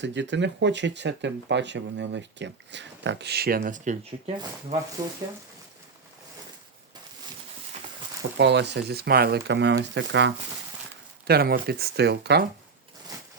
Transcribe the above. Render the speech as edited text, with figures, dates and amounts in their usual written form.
Сидіти не хочеться, тим паче вони легкі. Так, ще на стільчики два штуки. Попалася зі смайликами ось така термопідстилка.